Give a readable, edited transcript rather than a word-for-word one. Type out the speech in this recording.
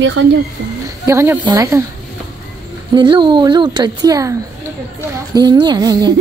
Đi con nhau bổng lấy cơ. Nws luj luj raws txiaj. Nws yog nyiaj ne.